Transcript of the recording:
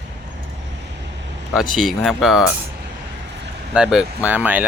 ก็ฉีกนะครับก็ได้เบิกมาใหม่แล้ว